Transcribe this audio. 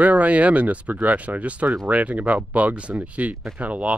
Where I am in this progression, I just started ranting about bugs and the heat. I kind of lost.